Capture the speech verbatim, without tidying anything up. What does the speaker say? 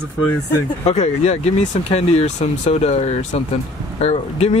The funniest thing. Okay, yeah, give me some candy or some soda or something. Or give me.